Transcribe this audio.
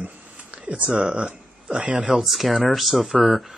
It's a handheld scanner, so for